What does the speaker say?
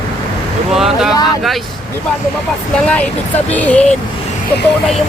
Diwata nga guys. Di ba, lumabas na nga, ibig sabihin, totoo na yung